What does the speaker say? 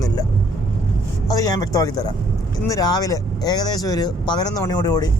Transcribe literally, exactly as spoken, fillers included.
ഇല്ല. അത് ഞാൻ വ്യക്തമാക്കി തരാം. ഇന്ന് രാവിലെ ഏകദേശം ഒരു പതിനൊന്ന് മണിയോടുകൂടി.